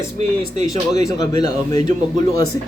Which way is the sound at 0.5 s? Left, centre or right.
Right.